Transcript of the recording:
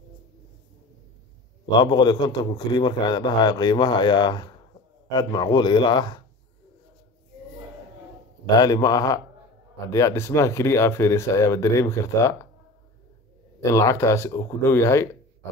250,000 keliya markaan dhahayo, qiimaha ayaa aada macquul iila ah, qaali ma aha. Haddii aad dhismaha keliya aa fiirisa ayaaba dareemi kartaa in lacagtaasi uu ku dhow yahay.